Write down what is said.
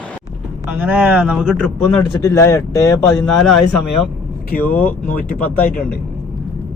അങ്ങനെ നമുക്ക് ട്രിപ്പൊന്നും അടിച്ചിട്ടില്ല. 8:14 ആയ സമയം. ക്യൂ 110 ആയിട്ടുണ്ട്.